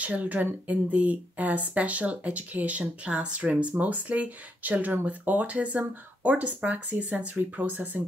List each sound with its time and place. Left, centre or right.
0.0 s speech: right